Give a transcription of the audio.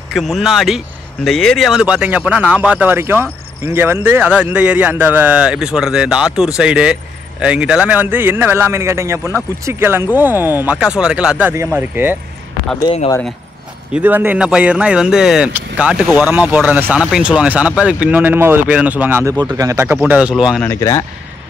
முன்னாடி இந்த ஏரியா வந்து பார்த்தீங்க அப்படின்னா நான் பார்த்த வரைக்கும் இங்கே வந்து அதாவது இந்த ஏரியா இந்த எப்படி சொல்கிறது, இந்த ஆத்தூர் சைடு இங்கிட்ட எல்லாமே வந்து என்ன வெள்ளாமைன்னு கேட்டீங்க அப்படின்னா குச்சிக்கிழங்கும் மக்காசோளம் இருக்குல்ல, அதுதான் அதிகமாக இருக்குது. அப்படியே இங்கே பாருங்க, இது வந்து என்ன பயிர்னா இது வந்து காட்டுக்கு உரமாக போடுற அந்த சனப்பைன்னு சொல்லுவாங்க. சனப்பை அதுக்கு பின்னொன்று என்னமோ ஒரு பேர் என்ன சொல்லுவாங்க, அது போட்டிருக்காங்க. தக்க பூண்டு அதை சொல்லுவாங்கன்னு நினைக்கிறேன்.